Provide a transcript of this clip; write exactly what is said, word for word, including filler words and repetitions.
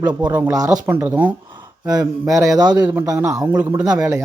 போடுறவங்கள arrest பண்ணுறதும், வேறு ஏதாவது இது பண்ணுறாங்கன்னா அவங்களுக்கு மட்டும்தான் வேலையா?